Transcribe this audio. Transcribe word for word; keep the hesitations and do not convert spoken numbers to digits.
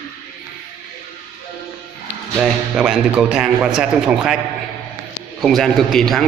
Đây, các bạn từ cầu thang quan sát xuống phòng khách. Không gian cực kỳ thoáng.